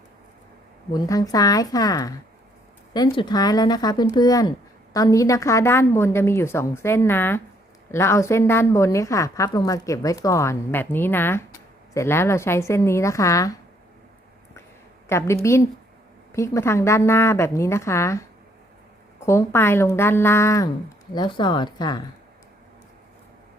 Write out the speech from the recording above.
หมุนทางซ้ายค่ะ เส้นสุดท้ายแล้วนะคะเพื่อนๆ ตอนนี้นะคะด้านบนจะมีอยู่2เส้นนะ แล้วเอาเส้นด้านบนนี้ค่ะ พับลงมาเก็บไว้ก่อนแบบนี้นะ เสร็จแล้วเราใช้เส้นนี้นะคะ จับริบบิ้นพลิกมาทางด้านหน้าแบบนี้นะคะ โค้งปลายลงด้านล่าง แล้วสอดค่ะ